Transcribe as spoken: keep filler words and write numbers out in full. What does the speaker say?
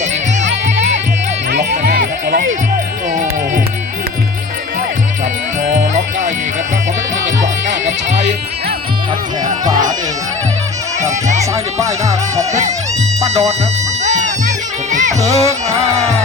ล็อกแน่ๆครับล็อกโอ้โห ครับพอล็อกได้นี่ครับแล้วพอไม่ต้องเงินขวางหน้าครับใช้ ครับแขนขวาเนี่ย ครับแขนซ้ายเนี่ยป้ายหน้าของเพชรบ้านดอนนะ เติงอ่า